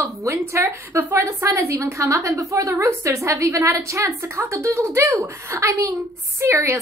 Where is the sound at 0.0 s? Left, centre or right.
Right.